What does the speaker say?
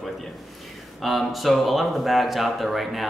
With you. So a lot of the bags out there right now.